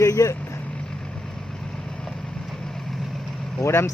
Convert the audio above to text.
เยอะๆ โอ้ดำ